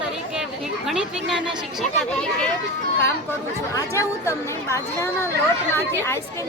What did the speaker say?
તરીકે, ગણિત વિજ્ઞાનના શિક્ષિકા તરીકે કામ કરું છું. આજે હું તમને બાજરાના લોટમાંથી આઈસ્ક્રીમ.